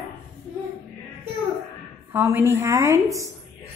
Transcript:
Two. How many hands?